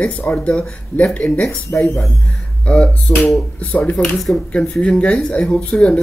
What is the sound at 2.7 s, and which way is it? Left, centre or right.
Speech, centre.